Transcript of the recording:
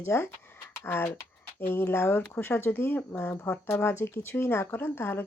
যায়। আর এই লাউয়ের খোসা যদি ভর্তা ভাজি কিছুই না করেন তাহলে।